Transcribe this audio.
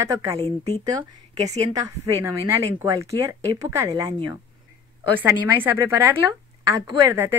Calentito que sienta fenomenal en cualquier época del año. ¿Os animáis a prepararlo? Acuérdate.